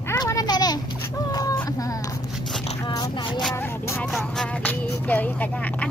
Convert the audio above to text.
À, qua đây mẹ nè. Hôm nay mẹ đưa hai con đi chơi cả nhà.